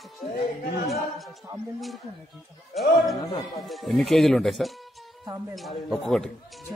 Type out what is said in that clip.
ఎన్ని కేజీలు ఉంటాయి సార్ ఒక్కొక్కటి?